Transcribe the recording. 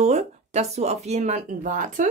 So, dass du auf jemanden wartest.